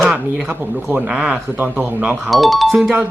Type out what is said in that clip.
ภาพนี้นะครับผมทุกคนคือตอนโตของน้องเขาซึ่งเจ้า